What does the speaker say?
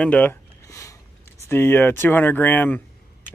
It's the 200 gram.